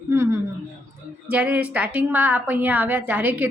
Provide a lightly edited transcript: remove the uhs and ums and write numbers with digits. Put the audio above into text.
હમ હમ જ્યારે સ્ટાર્ટિંગમાં આપ અહીંયા આવ્યા ત્યારે.